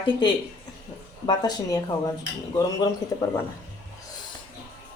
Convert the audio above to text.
বাটিতে বাতাসে নিয়ে খাও, গরম গরম খেতে পারবা না।